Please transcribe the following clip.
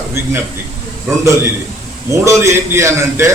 విజ్ఞప్తి. రెండోది ఇది. మూడోది ఏంటి అని అంటే,